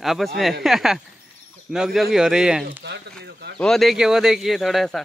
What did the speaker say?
आपस में नोकझोंक भी हो रही है। वो देखिए, वो देखिए थोड़ा सा।